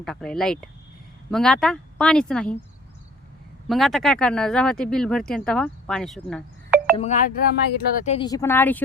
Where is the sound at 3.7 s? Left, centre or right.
Centre.